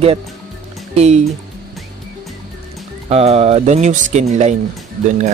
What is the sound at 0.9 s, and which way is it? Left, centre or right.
Speech, right.